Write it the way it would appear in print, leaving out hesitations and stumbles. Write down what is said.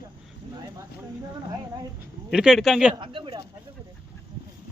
ಹಿಡ್ಕ ಹಿಡ್ಕ ಹಂಗೆ.